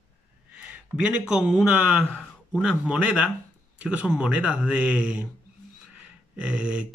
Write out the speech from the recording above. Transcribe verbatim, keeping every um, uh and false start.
Viene con una, unas monedas, creo que son monedas de eh,